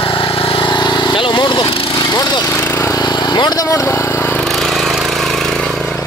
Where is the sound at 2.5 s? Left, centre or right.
Left.